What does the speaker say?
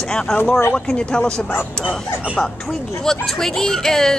Laura, what can you tell us about Twiggie? Well, Twiggie is